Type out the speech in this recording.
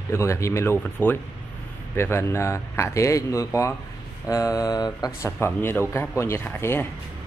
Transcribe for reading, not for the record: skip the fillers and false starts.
Được công nghiệp Himeno phân phối. Về phần hạ thế chúng tôi có các sản phẩm như đầu cáp co nhiệt hạ thế này.